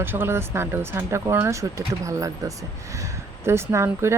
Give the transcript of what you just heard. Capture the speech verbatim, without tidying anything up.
সকালে স্নানটা স্নানটা করো না, শরীরটা একটু ভালো লাগতেছে। তো স্নান করে।